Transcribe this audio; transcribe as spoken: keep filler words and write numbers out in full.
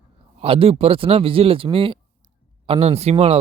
அது பிரச்சனை விஜயலட்சுமி அண்ணன் சீமான்.